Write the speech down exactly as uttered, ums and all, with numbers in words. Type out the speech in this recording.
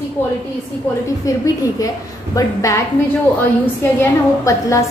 Quality इसकी quality फिर भी ठीक है, बट बैक में जो यूज़ किया गया है ना वो पतला।